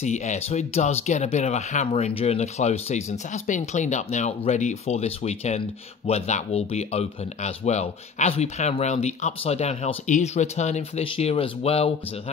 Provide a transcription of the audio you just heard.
Sea air, so it does get a bit of a hammering during the closed season. So that's being cleaned up now, ready for this weekend, where that will be open as well. As we pan round, the Upside Down House is returning for this year as well. So